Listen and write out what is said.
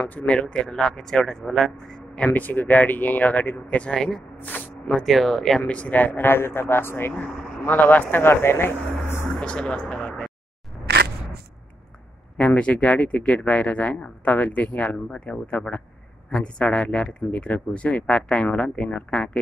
आउँछु। मेरो त्यो लगेज एउटा झोला, एमबिसीको गाडी यहीँ अगाडि रोकेछ होइन। म त्यो एमबिसी राजदूतावास होइन, मलाई वास्ता गर्दैन है, कसैले वास्ता गर्दैन। एमबिसी गाडी त्यो गेट बाहिर छ होइन, अब तपाईँले देखिहाल्नुभयो, त्यहाँ उताबाट मान्छे चढाएर ल्याएर त्यहाँभित्र घुस्यो। यो पार्ट टाइम होला नि त, यिनीहरू कहाँ के।